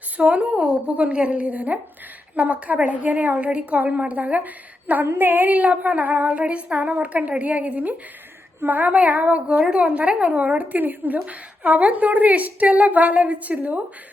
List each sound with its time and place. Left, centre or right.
0.2 s speech: right
2.3 s child singing: right
5.0 s child singing: right
9.6 s speech: centre